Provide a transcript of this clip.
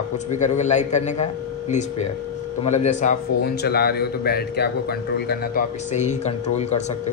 आप कुछ भी करोगे लाइक करने का, प्लीज़ पेयर। तो मतलब जैसे आप फ़ोन चला रहे हो तो बैठ के आपको कंट्रोल करना है तो आप इससे ही कंट्रोल कर सकते हो।